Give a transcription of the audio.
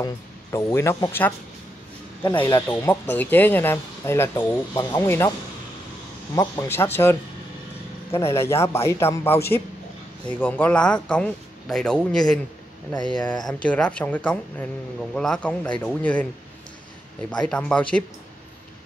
Trụ inox móc sắt. Cái này là trụ móc tự chế nha anh em. Đây là trụ bằng ống inox móc bằng sắt sơn. Cái này là giá 700 bao ship, thì gồm có lá cống đầy đủ như hình. Cái này em chưa ráp xong cái cống nên gồm có lá cống đầy đủ như hình. Thì 700 bao ship.